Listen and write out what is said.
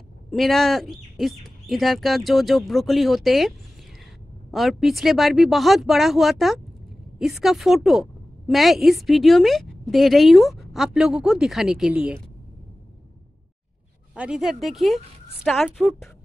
मेरा इस इधर का जो जो ब्रोकली होते हैं, और पिछले बार भी बहुत बड़ा हुआ था। इसका फोटो मैं इस वीडियो में दे रही हूँ आप लोगों को दिखाने के लिए। और इधर देखिए स्टार फ्रूट।